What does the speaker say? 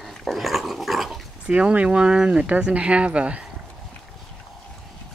It's the only one that doesn't have a